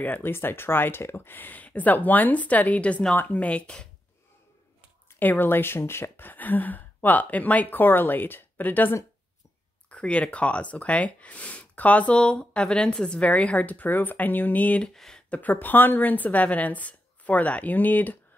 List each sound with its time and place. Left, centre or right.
0.0 s speech: left
0.3 s speech: left; by 3.9 s centre
5.2 s speech: left
9.8 s speech: left
15.0 s a sound: centre
15.2 s speech: left
15.5 s speech: left